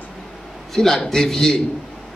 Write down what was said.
S'il a dévié.